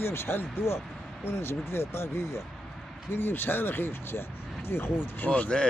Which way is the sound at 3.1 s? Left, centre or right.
Left.